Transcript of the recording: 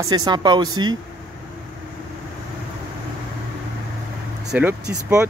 Assez sympa aussi. C'est le petit spot.